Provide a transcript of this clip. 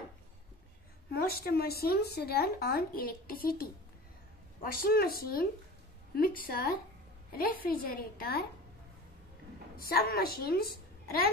Most machines run on electricity. Washing machine, mixer, refrigerator. Some machines run